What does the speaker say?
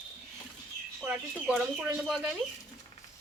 কড়াটা একটু গরম করে নেবো আগে আমি।